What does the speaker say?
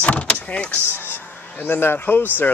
Tanks, and then that hose there.